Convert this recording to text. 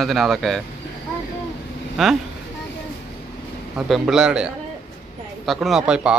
അതൊക്കെ അത് പെൺപിള്ളേരുടെയാ. തക്കണു അപ്പായി.